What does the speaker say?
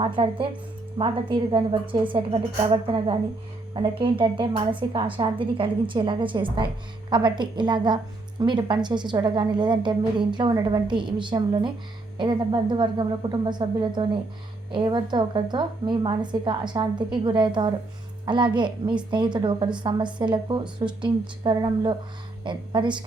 మాట్లాడితే మాట తీరు కానీ, వారు చేసేటువంటి ప్రవర్తన కానీ మనకేంటంటే మానసిక అశాంతిని కలిగించేలాగా చేస్తాయి. కాబట్టి ఇలాగా మీరు పనిచేసే చోట కానీ, లేదంటే మీరు ఇంట్లో ఉన్నటువంటి ఈ విషయంలోనే ఏదైనా బంధువర్గంలో కుటుంబ సభ్యులతోనే ఎవరితో ఒకరితో మీ మానసిక అశాంతికి గురవుతారు. అలాగే మీ స్నేహితుడు ఒకరు సమస్యలకు సృష్టించడంలో.